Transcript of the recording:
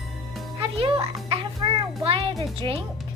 Have you ever wanted a drink?